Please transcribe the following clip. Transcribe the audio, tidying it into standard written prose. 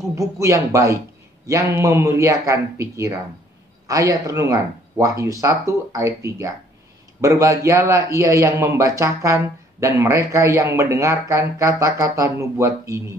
Buku-buku yang baik, yang memuliakan pikiran. Ayat renungan, Wahyu 1 ayat 3. Berbahagialah ia yang membacakan dan mereka yang mendengarkan kata-kata nubuat ini.